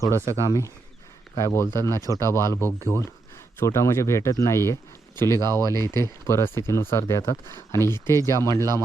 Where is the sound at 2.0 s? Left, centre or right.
Right.